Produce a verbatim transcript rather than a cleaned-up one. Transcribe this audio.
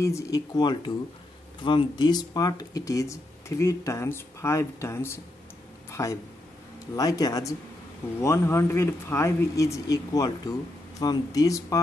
Is equal to, from this part it is three times five times five. Like as one hundred five is equal to, from this part.